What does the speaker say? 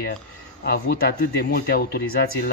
Avut atât de multe autorizații.